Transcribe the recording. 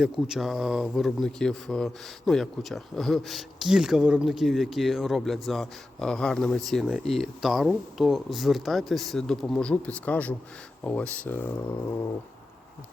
Куча виробників, ну як куча, кілька виробників, які роблять за гарними ціни і тару, то звертайтесь, допоможу, підскажу. Ось.